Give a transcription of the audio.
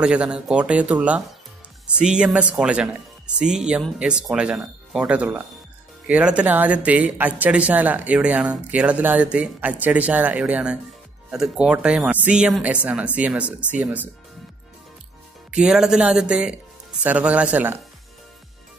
ഏതാണ്? കോട്ടയത്തുള്ള CMS കോളേജാണ്. CMS കോളേജാണ് കോട്ടയത്തുള്ള. കേരളത്തിലെ ആദ്യത്തെ അച്ചടിശാല എവിടെയാണ്? കേരളത്തിലെ ആദ്യത്തെ അച്ചടിശാല എവിടെയാണ്? അത് കോട്ടയമാണ്. CMS ആണ്. CMS. കേരളത്തിലെ ആദ്യത്തെ സർവകലാശാല.